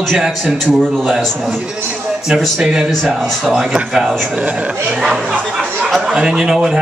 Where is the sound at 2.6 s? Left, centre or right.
Centre.